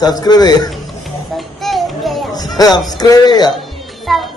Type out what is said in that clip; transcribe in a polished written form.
Subscribe ചെയ്യുക, subscribe ചെയ്യുക.